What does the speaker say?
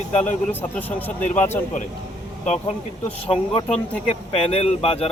বিদ্যালয়গুলো ছাত্র সংসদ নির্বাচন করে, তখন কিন্তু সংগঠন থেকে প্যানেল বা যারা